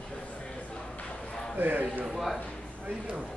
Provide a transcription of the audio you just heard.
Hey, how you doing? What? How you doing?